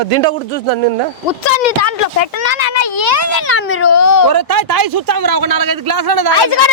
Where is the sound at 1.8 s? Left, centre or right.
Left.